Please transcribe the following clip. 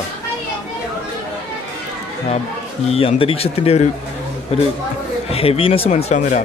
ഈ അന്തരീക്ഷത്തിന്റെ ഒരു ഹെവിനെസ് മനസ്സിലാവുന്ന.